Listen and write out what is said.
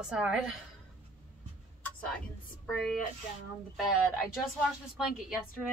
Outside so I can spray it down the bed. I just washed this blanket yesterday.